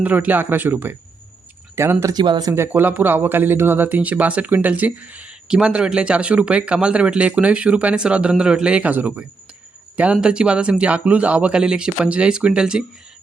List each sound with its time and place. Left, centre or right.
0.0 s speech: right
1.7 s speech: right
2.7 s speech: right
5.5 s speech: centre
8.9 s speech: right
10.0 s speech: right